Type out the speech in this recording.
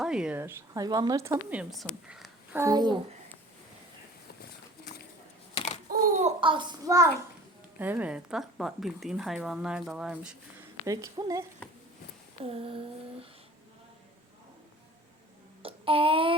Hayır. Hayvanları tanımıyor musun? Hayır. O aslan. Evet, bak bildiğin hayvanlar da varmış. Peki bu ne? E.